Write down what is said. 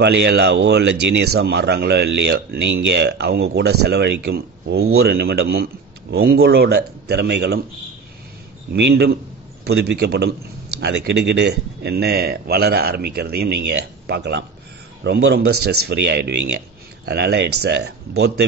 அறிவாளிகளாவோ இல்லை ஜீனியஸாக மாறுறாங்களோ இல்லையோ, நீங்கள் அவங்க கூட செலவழிக்கும் ஒவ்வொரு நிமிடமும் உங்களோட திறமைகளும் மீண்டும் புதுப்பிக்கப்படும். அது கிடுகிடு என்ன வளர ஆரம்பிக்கிறதையும் நீங்கள் பார்க்கலாம். ரொம்ப ரொம்ப ஸ்ட்ரெஸ் ஃப்ரீ ஆகிடுவீங்க. அதனால் it's a both.